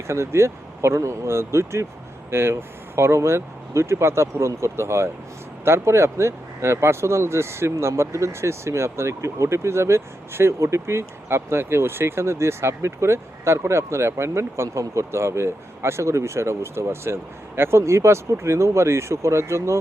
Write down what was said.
এখানে দিয়ে ফর্ম দুইটি ফরমের দুইটি পাতা পূরণ করতে হয়। তারপরে আপনি পার্সোনাল যে সিম নাম্বার দেবেন, সেই সিমে আপনার একটি ওটিপি যাবে। সেই ওটিপি আপনাকে সেইখানে দিয়ে সাবমিট করে তারপরে আপনার অ্যাপয়েন্টমেন্ট কনফার্ম করতে হবে। আশা করি বিষয়টা বুঝতে পারছেন। এখন ই পাসপোর্ট রিনিউ বা ইস্যু করার জন্য।